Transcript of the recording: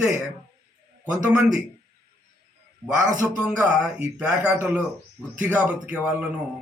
అయితే కొంతమంది వారసత్వంగా ఈ పేకాటలు వృత్తిగా బతికే వాళ్ళను.